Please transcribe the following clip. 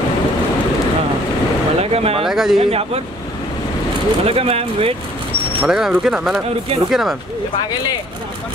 हाँ, मलाइका मैम। मलाइका जी। मैम यहाँ पर, Malaika ma'am wait. Malaika ma'am रुकिए ना, मैम रुकिए ना मैम।